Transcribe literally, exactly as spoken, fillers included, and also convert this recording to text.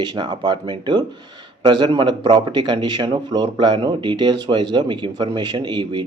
చేసిన apartment. Present మనకు property condition, floor plan, details వైజ్గా మీకు ఇన్ఫర్మేషన్ ఈ.